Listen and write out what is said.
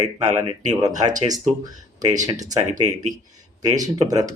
ప్రయత్నాలన్నింటినీ వృధా చేస్తూ పేషెంట్ చనిపోయింది. పేషెంట్ బ్రతుకు.